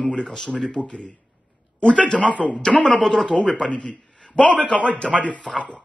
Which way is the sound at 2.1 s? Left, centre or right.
Left.